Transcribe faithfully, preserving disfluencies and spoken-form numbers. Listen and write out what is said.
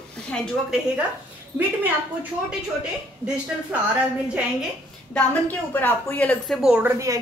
Handwork रहेगा। Mid में आपको छोटे छोटे डिजिटल फ्लावर मिल जाएंगे। दामन के ऊपर आपको ये अलग से बॉर्डर दिया।